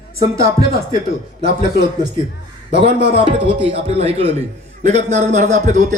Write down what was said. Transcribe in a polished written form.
संत आपल्यात असते तर आपल्या कळत नसतील. भगवान बाबा आपल्यात होते, आपल्याला नाही कळले. नगद नारायण महाराज आपल्यात होते.